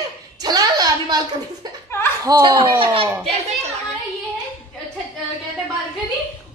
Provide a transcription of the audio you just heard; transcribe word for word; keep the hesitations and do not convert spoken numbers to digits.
छलांग लगा दी बालकनी से। हाँ। जैसे हमारा ये है, अच्छा, कहते हैं बालकनी।